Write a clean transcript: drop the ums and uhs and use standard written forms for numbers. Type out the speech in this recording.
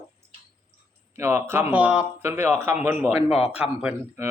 ออกคำบ่ เพิ่นไปออกคำเพิ่นบ่ เพิ่นบอกคำเพิ่น